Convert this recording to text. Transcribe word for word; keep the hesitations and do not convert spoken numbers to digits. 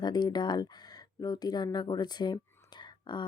দিয়ে ডাল, লতি রান্না করেছে।